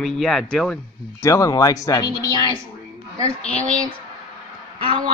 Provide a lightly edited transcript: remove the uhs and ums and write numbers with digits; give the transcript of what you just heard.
Yeah, Dylan likes that. I mean, to be honest, there's aliens. I don't